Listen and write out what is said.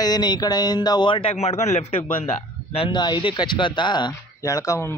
ಇದ್ದೀನಿ, ಈ ಕಡೆಯಿಂದ ಓವರ್ಟೇಕ್ ಮಾಡ್ಕೊಂಡು ಲೆಫ್ಟಿಗೆ ಬಂದ. ನಂದು ಇದಕ್ಕೆ ಕಚ್ಕೋತಾ ಎಳ್ಕೊಂಬಂದು.